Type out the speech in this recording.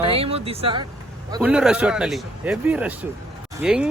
Time ದಿವಸ. Full rush, ಒಟ್ನಲ್ಲಿ heavy rush. ಹೆಂಗ್.